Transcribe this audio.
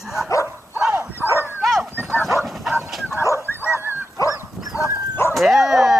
Yeah.